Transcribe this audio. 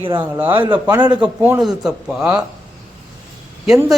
இல்லை பணம் எடுக்க போனது தப்பா? எந்த